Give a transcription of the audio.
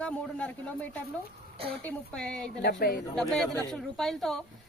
3.5 కిలోమీటర్లు 1,35 లక్షల 75 లక్షల రూపాయలతో.